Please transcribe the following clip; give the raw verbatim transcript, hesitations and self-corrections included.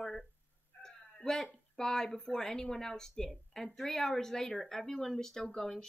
Went by before anyone else did, and three hours later everyone was still going.